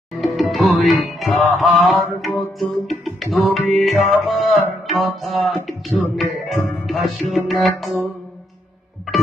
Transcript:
ওই তাহার মতো তুমি আমার কথা শুনে হাসো না তো।